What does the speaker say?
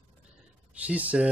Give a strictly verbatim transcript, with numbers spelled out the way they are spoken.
She said,